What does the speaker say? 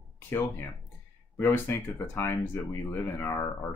kill him. We always think that the times that we live in are